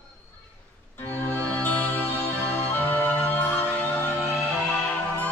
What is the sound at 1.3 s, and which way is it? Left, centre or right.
Music, left.